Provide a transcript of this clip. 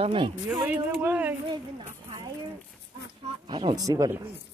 You're leading the way. I don't see what it.